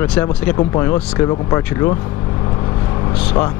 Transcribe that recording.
Agradecer a você que acompanhou, se inscreveu, compartilhou. Só.